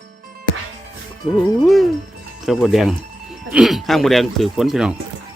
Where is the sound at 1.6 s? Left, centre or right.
Centre.